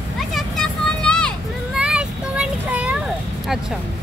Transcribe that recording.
मम्मा इसको बंद करो। अच्छा।